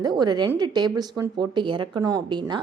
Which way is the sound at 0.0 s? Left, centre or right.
Centre.